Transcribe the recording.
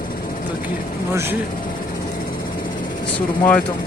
Такі ножі з сурмайтом.